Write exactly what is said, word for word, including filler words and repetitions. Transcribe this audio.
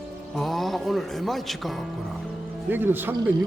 아, 오늘 엠아이 치과 왔구나. 여기는 삼백육십.